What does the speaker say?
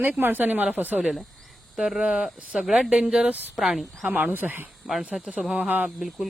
अनेक माणसांनी मला फसवलेलं आहे. तर सगळ्यात डेंजरस प्राणी हा माणूस आहे. माणसाचा स्वभाव हा बिलकुल.